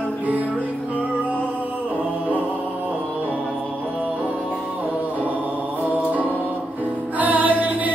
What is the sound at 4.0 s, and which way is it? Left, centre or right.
Music, right.